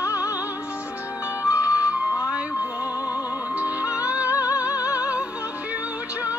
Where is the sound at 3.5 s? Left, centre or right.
Right.